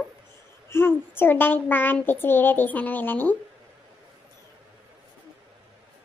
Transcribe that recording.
చూడ్డానికి బాగా అనిపించి వీడియో తీశాను వీళ్ళని.